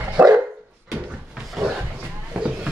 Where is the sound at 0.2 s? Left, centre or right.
Centre.